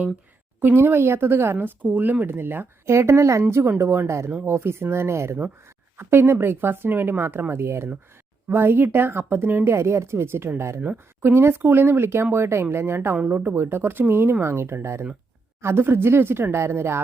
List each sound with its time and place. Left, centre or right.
0.6 s speech: right
9.7 s speech: right